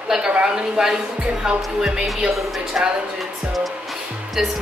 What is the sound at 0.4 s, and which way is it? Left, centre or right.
Speech, centre.